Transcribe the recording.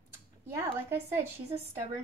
Yeah, like I said, she's a stubborn